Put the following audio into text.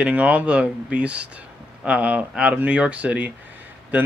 Getting all the beast out of New York City. Then.